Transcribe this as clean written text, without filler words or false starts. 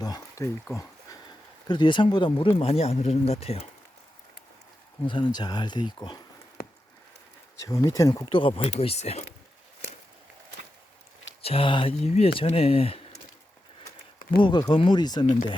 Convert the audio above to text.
돼 있고, 그래도 예상보다 물은 많이 안 흐르는 것 같아요. 공사는 잘 돼 있고, 저 밑에는 국도가 보이고 있어요. 자, 이 위에 전에 무허가 건물이 있었는데.